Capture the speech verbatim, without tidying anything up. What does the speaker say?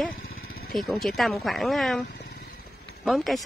Thì cũng chỉ tầm khoảng bốn cây.